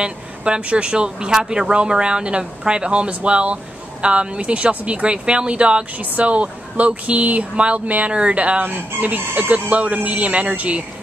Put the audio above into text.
But I'm sure she'll be happy to roam around in a private home as well. We think she'll also be a great family dog. She's so low-key, mild-mannered, maybe a good low to medium energy.